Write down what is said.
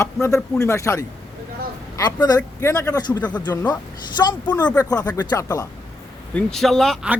আপনাদের পূর্ণিমার শাড়ি আপনাদের কেনাকাটার সুবিধার জন্য সম্পূর্ণরূপে খোলা থাকবে চারতলা ইনশাল্লাহ।